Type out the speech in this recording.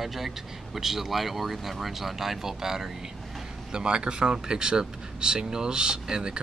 Project, which is a light organ that runs on 9-volt battery. The microphone picks up signals and the